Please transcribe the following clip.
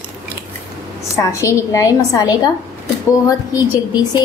Sachet निकला है मसाले का, तो बहुत ही जल्दी से।